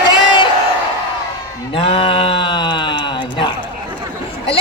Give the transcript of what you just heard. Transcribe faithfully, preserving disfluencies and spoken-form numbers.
ના ના. એટલે.